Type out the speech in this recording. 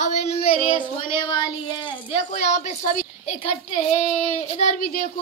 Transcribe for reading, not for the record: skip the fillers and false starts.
अब इनमें रेस होने वाली है। देखो यहाँ पे सभी इकट्ठे हैं, इधर भी देखो।